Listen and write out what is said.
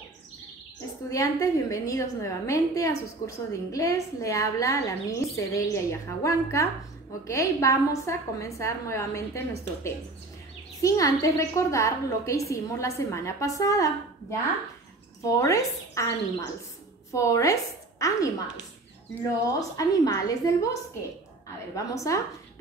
Estudiantes, bienvenidos nuevamente a sus cursos de inglés. Le habla la Miss Cedelia Yajahuanca. Ok, vamos a comenzar nuevamente nuestro tema. Sin antes recordar lo que hicimos la semana pasada, ¿ya? Forest animals. Forest animals. Los animales del bosque. A ver, vamos a